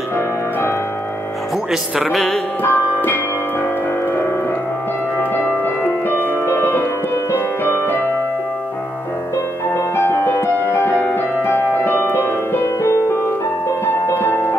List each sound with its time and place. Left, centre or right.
1.7 s speech: centre
2.1 s music: centre
2.6 s music: left
6.0 s music: left
9.7 s music: left
10.9 s music: left
14.1 s music: left